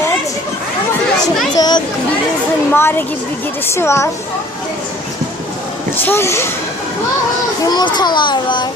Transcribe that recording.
Evet. Çıktık. Bildiğiniz hani mağara gibi bir girişi var. Şöyle yumurtalar var.